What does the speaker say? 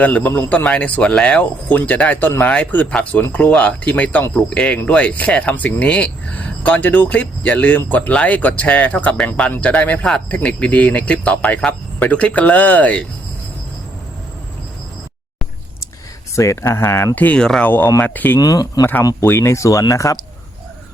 หรือบำรุงต้นไม้ในสวนแล้ว คุณจะได้ต้นไม้พืชผักสวนครัวที่ไม่ต้องปลูกเองด้วยแค่ทำสิ่งนี้ ก่อนจะดูคลิปอย่าลืมกดไลค์กดแชร์เท่ากับแบ่งปันจะได้ไม่พลาดเทคนิคดีๆในคลิปต่อไปครับ ไปดูคลิปกันเลย เศษอาหารที่เราเอามาทิ้งมาทำปุ๋ยในสวนนะครับ